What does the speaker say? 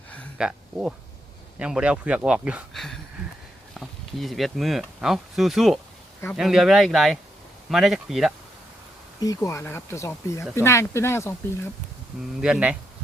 กะโอ้ยังบ่ได้เอาเผือกออกอยู่ เอา21มื้อเอาสู้ ครับ ๆยังเหลือเวลาอีกหลายมาได้จักปีละ ปีกว่าแล้วครับจะ2 ปีครับ จะ ปีหน้า2 ปีนะครับ เดือนไหน